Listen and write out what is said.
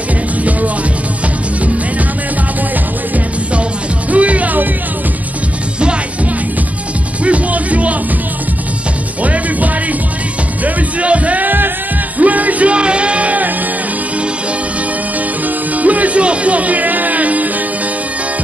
Get your right. And I'm a bad boy, I will get so high. Here we go. Right. We want you up. Oh, everybody, let me see those hands. Raise your hands. Raise your fucking hands.